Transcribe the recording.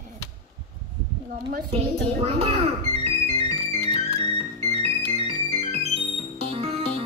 Ngomong. 3, 2, 1, go.